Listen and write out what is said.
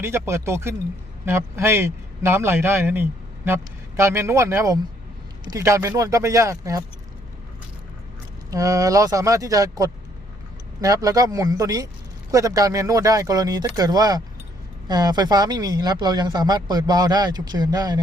นี้จะเปิดตัวขึ้นนะครับ ให้น้ำไหลได้นะนี่นะครับ การ manual นะครับผม วิธีการ manual ก็ไม่ยากนะครับ เราสามารถที่จะกด นะครับ แล้วก็หมุนตัวนี้เพื่อทำการ manual ได้กรณีถ้าเกิดว่า ไฟฟ้าไม่มีนะครับ เรายังสามารถเปิดวาล์วได้ฉุกเฉินได้นะ